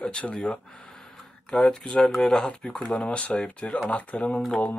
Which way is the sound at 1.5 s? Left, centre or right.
Left.